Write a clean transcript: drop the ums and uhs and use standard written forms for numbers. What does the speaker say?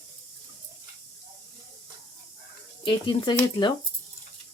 1 inch घेतलं.